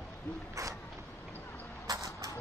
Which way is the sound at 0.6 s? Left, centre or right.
Right.